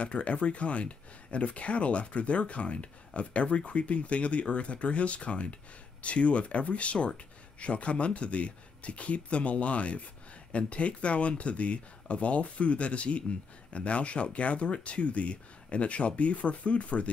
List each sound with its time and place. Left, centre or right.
0.0 s speech: left